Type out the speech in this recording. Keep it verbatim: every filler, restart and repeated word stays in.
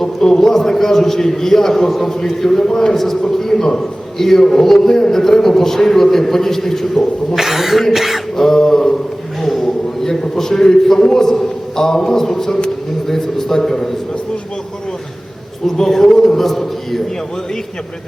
Тобто, власне кажучи, ніяких конфліктів немає, все спокійно. І головне, не треба поширювати панічних чуток, тому що вони е, ну, якби поширюють хаос, а у нас тут все, мені здається, достатньо організовано. Служба охорони. Служба охорони в нас тут є. Ні, ви їхня.